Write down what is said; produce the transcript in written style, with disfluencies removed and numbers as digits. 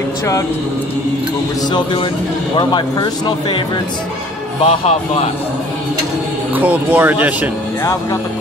Chuck, but we're still doing one of my personal favorites, Baja Blast. Cold War edition. Yeah, we got the